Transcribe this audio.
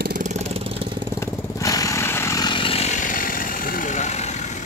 Cũng nhiều lắm.